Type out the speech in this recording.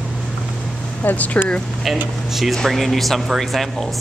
That's true. And she's bringing you some for examples.